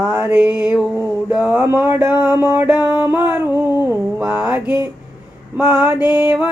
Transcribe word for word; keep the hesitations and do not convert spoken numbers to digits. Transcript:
રે ઉડમ ડમ ડમરું વાગે મહાદેવ.